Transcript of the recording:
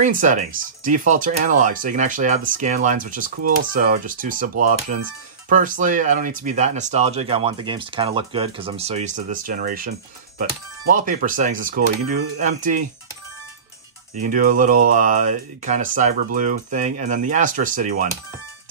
Screen settings, default or analog, so you can actually add the scan lines, which is cool. So just two simple options. Personally, I don't need to be that nostalgic. I want the games to kind of look good because I'm so used to this generation. But wallpaper settings is cool. You can do empty. You can do a little kind of cyber blue thing. And then the Astro City one.